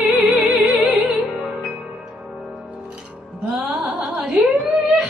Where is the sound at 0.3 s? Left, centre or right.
Right.